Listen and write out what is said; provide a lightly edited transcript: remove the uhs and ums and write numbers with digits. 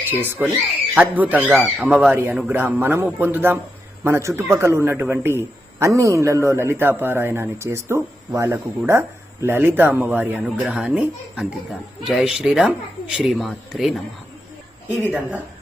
చేసుకొని అద్భుతంగా అమ్మవారి అనుగ్రహం మనము పొందుదాం. మన చుట్టుపక్కల ఉన్నటువంటి అన్ని ఇండ్లలో లలితా పారాయణాన్ని చేస్తూ వాళ్లకు కూడా లలిత అమ్మవారి అనుగ్రహాన్ని అందిద్దాం. జై శ్రీరామ్, శ్రీమాత్రే నమః. ఈ విధంగా.